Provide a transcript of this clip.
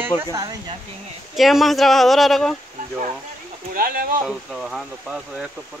Ya saben ya quién es. ¿Quién es más trabajador, Aragón? Yo. Estoy trabajando, paso esto.